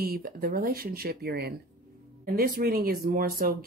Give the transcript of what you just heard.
Leave the relationship you're in. And this reading is more so